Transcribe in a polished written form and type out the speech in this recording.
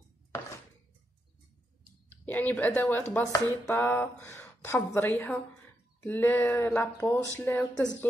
يعني بادوات بسيطة تحضريها la poche للتزيين.